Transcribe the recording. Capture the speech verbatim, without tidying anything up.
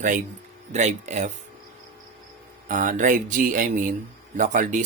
Drive, drive F, uh, drive G, I mean, local disk.